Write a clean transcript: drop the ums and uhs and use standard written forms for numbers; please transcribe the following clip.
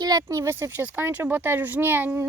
I letni wysyp się skończył, bo też już nie.